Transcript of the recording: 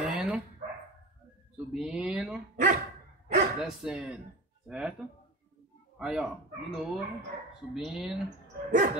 Subindo, descendo, certo? Aí, ó, de novo, subindo,